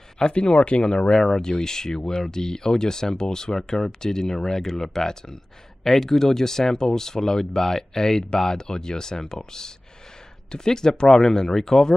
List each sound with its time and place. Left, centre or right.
0.2 s speech: left
1.1 s speech: centre